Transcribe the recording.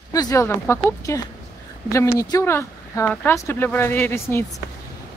Ну, сделала там покупки для маникюра, краску для бровей и ресниц.